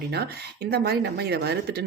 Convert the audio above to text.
அப்படின்னா, இந்த மாதிரி நம்ம இதை வறுத்துட்டு.